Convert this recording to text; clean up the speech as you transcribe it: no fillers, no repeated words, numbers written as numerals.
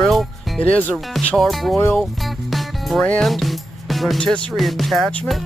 It is a Char-Broil brand rotisserie attachment.